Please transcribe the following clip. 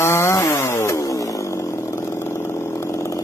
(no speech)